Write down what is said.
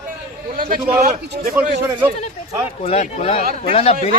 শুধু বড় দেখুন পিছনে লোক। কল্যাণ কল্যাণ কল্যাণ।